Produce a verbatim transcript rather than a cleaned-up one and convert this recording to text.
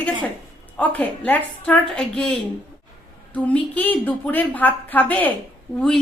ঠিক আছে? Okay, let's start again. তুমি কি দুপুরের ভাত খাবে? Will.